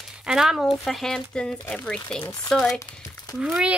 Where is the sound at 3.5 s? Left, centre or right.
Right.